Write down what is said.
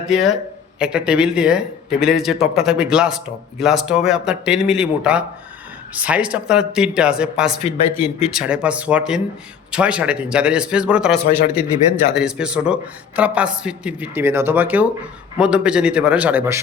দিয়ে একটা টেবিল দিয়ে, টেবিলের যে টপটা থাকবে glass top, glass top হবে আপনার 10 মিলি মোটা। সাইজটা আপনার তিনটা আছে, 5 feet by 3 fit, 5.5, 3.25, 6 3.5। যাদের স্পেস বড় তারা 6 3.5 নেবেন, যাদের স্পেস ছোটো তারা 5 ফিট 3 ফিট নেবেন, অথবা কেউ মধ্যম পেজে নিতে পারেন 550।